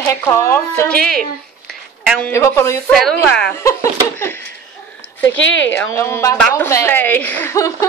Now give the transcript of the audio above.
Recorta. Isso aqui é um Eu vou pôr no YouTube. Celular. Isso aqui é um batom velho.